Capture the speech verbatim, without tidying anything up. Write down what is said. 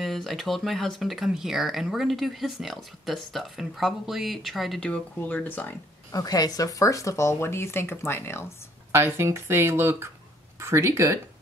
I told my husband to come here and we're gonna do his nails with this stuff and probably try to do a cooler design. Okay, so first of all, what do you think of my nails? I think they look pretty good.